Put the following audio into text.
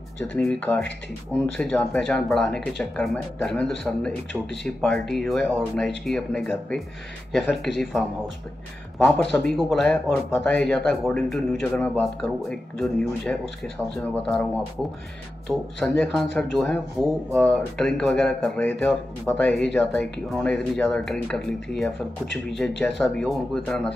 जितनी भी कास्ट थी उनसे जान पहचान बढ़ाने के चक्कर में धर्मेंद्र सर ने एक छोटी सी पार्टी जो है ऑर्गेनाइज की अपने घर पे या फिर किसी फार्म हाउस पे। वहाँ पर सभी को बुलाया और बताया जाता है according to news, अगर मैं बात करूँ, एक जो न्यूज़ है उसके हिसाब से मैं बता रहा हूँ आपको, तो संजय खान सर जो है वो ड्रिंक वगैरह कर रहे थे और बताया ये जाता है कि उन्होंने इतनी ज़्यादा ड्रिंक कर ली थी या फिर कुछ भी जैसा भी हो, उनको इतना नशा।